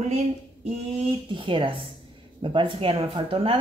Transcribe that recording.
Y tijeras. Me parece que ya no me faltó nada.